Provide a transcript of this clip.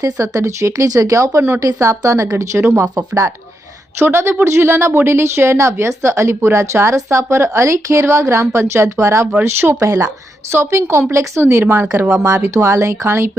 17 જેટલી જગ્યાઓ પર નોટિસ આપતા નગરજનોમાં ફફડાટ. છોટાઉદેપુર જિલ્લાના બોડેલી શહેરના વ્યસ્ત અલીપુરા ચાર રસ્તા પર અલીખેરવા ગ્રામ પંચાયત દ્વારા વર્ષો પહેલા શોપિંગ કોમ્પ્લેક્સનું નિર્માણ કરવામાં આવ્યું હતું. હાલ અહીં ખાણી.